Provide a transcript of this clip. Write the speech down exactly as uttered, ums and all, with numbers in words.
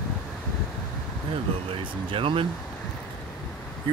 Hello, ladies and gentlemen.